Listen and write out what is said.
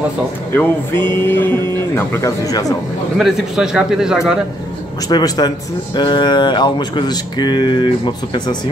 Só. Eu vi. Não, por acaso vi jogar Zelda. Primeiras impressões rápidas já agora? Gostei bastante. Há algumas coisas que uma pessoa pensa assim,